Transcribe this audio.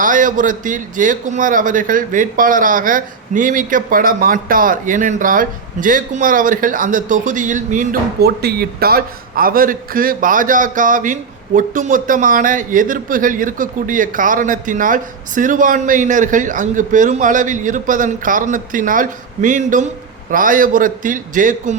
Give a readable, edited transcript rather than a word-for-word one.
ராயபுரத்தில் ஜெயக்குமார் அவர்கள் வேட்பாளராக நியமிக்கப்பட மாட்டார். ஏனென்றால் ஜெயக்குமார் அவர்கள் அந்த தொகுதியில் மீண்டும் போட்டியிட்டால் அவருக்கு பாஜகவின் ஒட்டுமொத்தமான எதிர்ப்புகள் இருக்கக்கூடிய காரணத்தினால், சிறுபான்மையினர்கள் அங்கு பெரும் அளவில் இருப்பதன் காரணத்தினால் மீண்டும் ராயபுரத்தில் ஜெயக்குமார்.